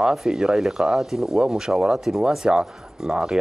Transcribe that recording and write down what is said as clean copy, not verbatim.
في إجراء لقاءات ومشاورات واسعة مع.